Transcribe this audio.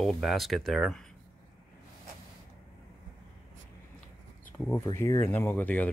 Old basket there. Let's go over here and then we'll go the other